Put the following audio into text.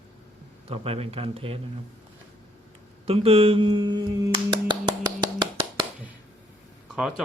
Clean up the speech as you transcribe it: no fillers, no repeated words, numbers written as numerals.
ต่อไปเป็นการ test นะครับ ตึงตึง ขอจบ